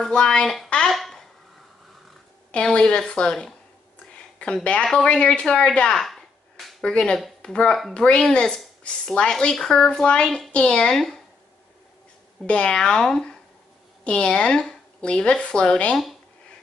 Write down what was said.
Line up and leave it floating. Come back over here to our dot. We're going to bring this slightly curved line in, down, in, leave it floating.